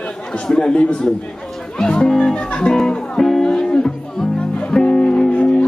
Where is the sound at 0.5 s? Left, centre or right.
Left.